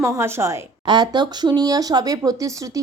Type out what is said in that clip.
মহাশয়। এতক শুনিয়া সবে প্রতিশ্রুতি।